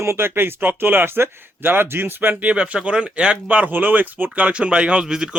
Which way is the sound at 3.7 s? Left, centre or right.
Right.